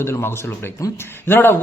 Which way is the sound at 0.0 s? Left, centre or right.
Left.